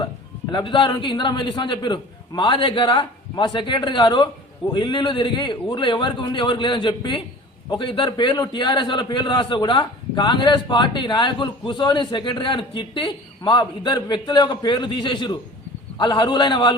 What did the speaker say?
లబ్ధిదారునికి ఇందిరమ్మ ఇల్లు ఇస్తామని చెప్పారు. మా దగ్గర మా సెక్రటరీ గారు ఇల్లు తిరిగి ఊర్లో ఎవరికి ఉంది ఎవరికి లేదని చెప్పి ఒక ఇద్దరు పేర్లు టీఆర్ఎస్ వాళ్ళ పేర్లు రాస్తే కూడా కాంగ్రెస్ పార్టీ నాయకులు కూర్చొని సెక్రటరీ గారిని తిట్టి మా ఇద్దరు వ్యక్తుల యొక్క పేర్లు తీసేసిరు. వాళ్ళు అర్హులైన వాళ్ళు.